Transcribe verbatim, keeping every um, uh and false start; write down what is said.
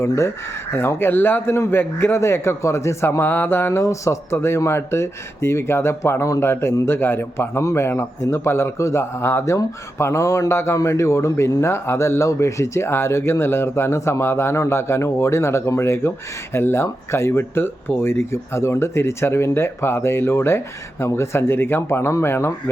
അതുകൊണ്ട് നമുക്ക് എല്ലാത്തിനും വ്യഗ്രതയൊക്കെ കുറച്ച് സമാധാനവും സ്വസ്ഥതയുമായിട്ട് ജീവിക്കാതെ പണം ഉണ്ടായിട്ട് എന്ത് കാര്യം? പണം വേണം. ഇന്ന് പലർക്കും ഇതാ, ആദ്യം പണം ഉണ്ടാക്കാൻ വേണ്ടി ഓടും, പിന്നെ അതെല്ലാം ഉപേക്ഷിച്ച് ആരോഗ്യം നിലനിർത്താനും സമാധാനം ഉണ്ടാക്കാനും ഓടി നടക്കുമ്പോഴേക്കും എല്ലാം കൈവിട്ട് പോയിരിക്കും. അതുകൊണ്ട് തിരിച്ചറിവിൻ്റെ പാതയിലൂടെ നമുക്ക് സഞ്ചരിക്കാം. പണം വേണം.